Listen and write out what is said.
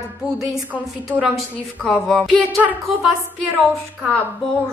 Budyń z konfiturą śliwkową, pieczarkowa z pierożka, Boże.